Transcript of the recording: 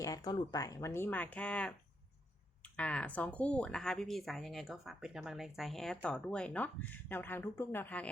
แอดก็หลุดไป วันนี้มาแค่ สองคู่นะคะพี่ๆจ๋ายังไงก็ฝากเป็นกำลังแรงใจให้แอดต่อด้วยเนาะแนวทางทุกๆ แนวทาง